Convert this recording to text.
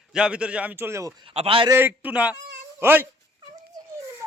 যা ভিতরে যা, আমি চলে যাবো। আর বাইরে একটু না, ওই।